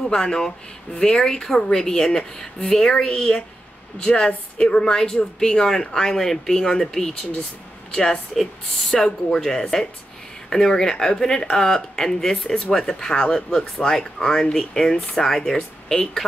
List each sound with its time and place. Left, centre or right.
0.0 s speech: centre
8.4 s speech: centre
8.9 s speech: centre